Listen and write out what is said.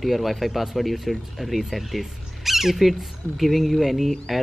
Your Wi-Fi password, you should reset this. If it's giving you any